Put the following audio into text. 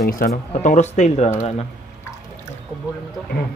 Yung isa no. Katong rostail ra wala na. Kubol mo to.